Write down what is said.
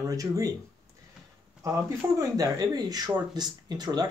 Roger Green. Before going there, a very short introduction.